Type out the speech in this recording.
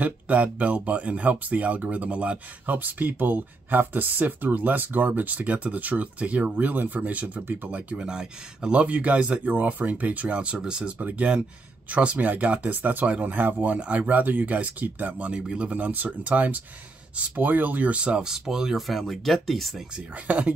Hit that bell button. Helps the algorithm a lot. Helps people have to sift through less garbage to get to the truth, to hear real information from people like you and I. I love you guys that you're offering Patreon services, but again, trust me, I got this. That's why I don't have one. I'd rather you guys keep that money. We live in uncertain times. Spoil yourself, spoil your family. Get these things here.